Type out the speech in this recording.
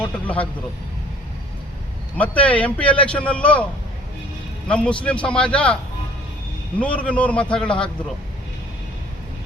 ಓಟುಗಳು ಹಾಕಿದ್ರು. ಮತ್ತೆ MP ಎಲೆಕ್ಷನಲ್ಲೂ ನಮ್ಮ ಮುಸ್ಲಿಂ ಸಮಾಜ 100ಕ್ಕೆ 100 ಮತಗಳು ಹಾಕಿದ್ರು.